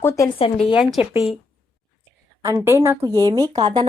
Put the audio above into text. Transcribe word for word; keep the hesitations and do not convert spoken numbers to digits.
తెలుసండి అని చెప్పి. అంటే నాకు ఏమీ కాదన.